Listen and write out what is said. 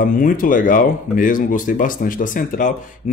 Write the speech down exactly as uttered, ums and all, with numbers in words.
Muito legal mesmo, gostei bastante da central.